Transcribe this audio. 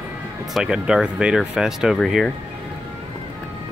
It's like a Darth Vader fest over here.